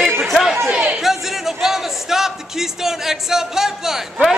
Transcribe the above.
Protected! President Obama, stop the Keystone XL pipeline!